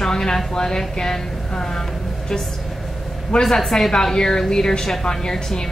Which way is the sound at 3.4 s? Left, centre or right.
Centre.